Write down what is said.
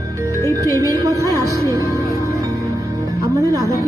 এই প্রেমের কথায় আসলে আমাদের রাধা।